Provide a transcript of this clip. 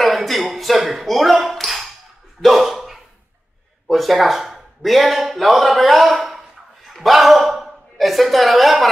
Preventivo, Sergio. 1, 2. Por si acaso. Viene la otra pegada bajo el centro de gravedad para